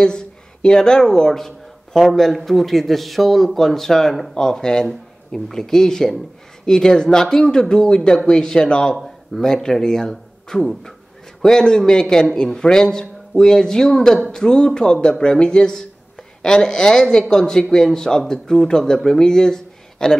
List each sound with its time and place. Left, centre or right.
0.0 s speech: centre
8.9 s speech: centre